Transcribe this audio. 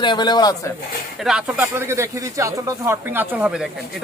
Available আছে। এটা আঁচলটা আপনাদেরকে দেখিয়ে দিচ্ছি, আঁচলটা হচ্ছে হট পিঙ্ক আঁচল হবে দেখেন। এটা।